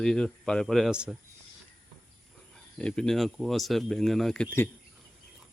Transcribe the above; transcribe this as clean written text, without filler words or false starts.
পাৰে পাৰে আছে। এইপিনে আকৌ আছে বেঙেনা খেতি।